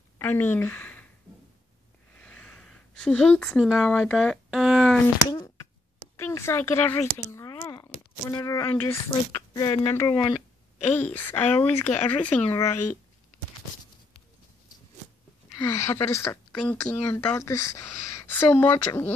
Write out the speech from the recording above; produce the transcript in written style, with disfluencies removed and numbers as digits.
I mean, she hates me now, I bet, and thinks I get everything wrong. Whenever I'm just like the number one ace, I always get everything right. I better stop thinking about this so much. I'm